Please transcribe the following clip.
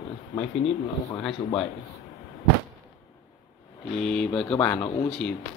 Máy Philips nó khoảng 2,7 triệu. Thì về cơ bản nó cũng chỉ.